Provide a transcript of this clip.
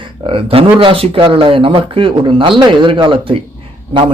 தனுர் ராசிக்காரர்களாய நமக்கு ஒரு நல்ல எதிர்காலத்தை நாம்.